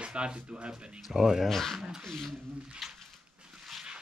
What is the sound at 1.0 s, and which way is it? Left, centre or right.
Speech, centre.